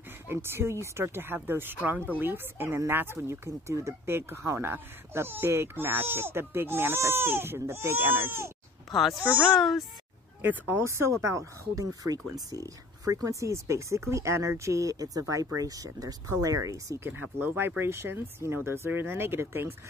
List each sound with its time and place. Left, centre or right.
0.3 s speech: right
8.9 s a child's voice: centre
10.7 s speech: right
17.2 s speech: right